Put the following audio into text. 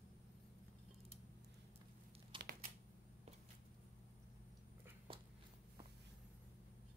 (no speech)